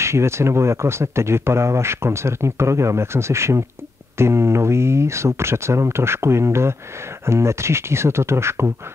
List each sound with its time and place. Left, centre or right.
0.0 s speech: right